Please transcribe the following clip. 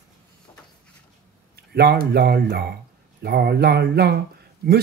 La la la, la la la.